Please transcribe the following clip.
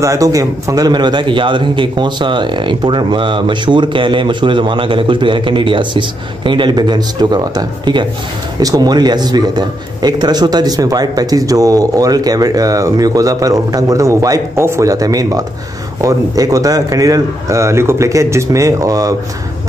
बताया तो कि फंगल मैंने बताया कि याद रखें कि कौन सा इंपॉर्टेंट मशहूर कह लें, मशहूर ज़माना कह लें, कुछ भी कह लें, candidiasis, Candida albicans जो करवाता है, ठीक है, इसको मोनिलियासिस भी कहते हैं। एक थ्रश होता है जिसमें वाइट पैचेस जो ओरल म्यूकोजा पर और टंग पर होते हैं वो वाइप ऑफ हो जाता है, मेन बात। और एक होता है कैंडिडल ल्यूकोप्लेकिया जिसमें